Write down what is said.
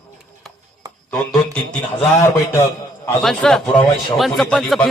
2-2, 3-3 हजार बैठक अजून सुद्धा पुरावा आहे. शाहूपुरी तालीम.